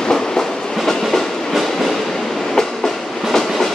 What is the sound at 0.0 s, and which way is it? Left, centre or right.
Train, left.